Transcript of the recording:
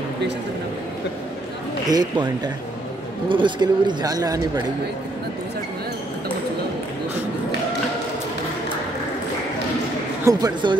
Patience रखना पड़ेगा। एक पॉइंट है वो, उसके लिए पूरी जान लगानी पड़ेगी। भाई कितना 2 सेट हुए हैं, खत्म हो चुका वो 2 सेट। ऊपर सो।